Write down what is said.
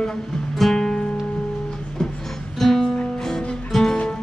(no speech)